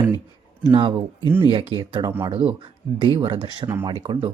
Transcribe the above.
ಬನ್ನಿ, ನಾವು ಇನ್ನು ಯಾಕೆ ತಡ ಮಾಡೋದು, ದೇವರ ದರ್ಶನ ಮಾಡಿಕೊಂಡು.